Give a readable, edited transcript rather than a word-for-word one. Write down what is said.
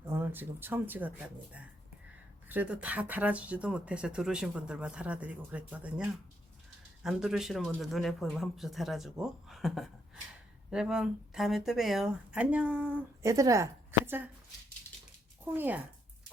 오늘 지금 처음 찍었답니다. 그래도 다 달아주지도 못해서 들어오신 분들만 달아드리고 그랬거든요. 안 들어오시는 분들 눈에 보이면 한 번씩 달아주고. 여러분 다음에 또 봬요. 안녕. 얘들아 가자. 콩이야.